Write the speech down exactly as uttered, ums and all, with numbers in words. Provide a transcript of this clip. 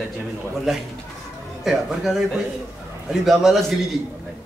Diɲɛ bɛ nɔgɔya. Walahi, ɛ, a barika Ala ye koyi. Hali bi an b'Ala deli de.